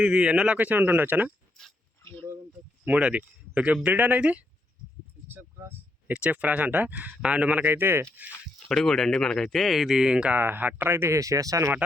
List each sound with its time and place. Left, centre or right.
0.0 s speech: centre
1.6 s speech: centre
2.0 s a sound: left
2.8 s speech: centre
8.5 s speech: centre
10.3 s speech: right